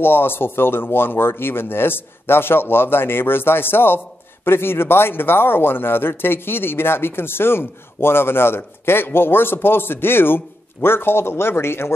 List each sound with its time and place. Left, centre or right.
0.0 s speech: left